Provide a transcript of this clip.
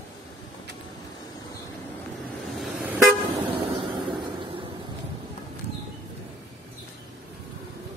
(no speech)